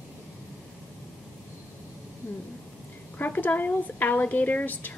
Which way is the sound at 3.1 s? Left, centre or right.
Left.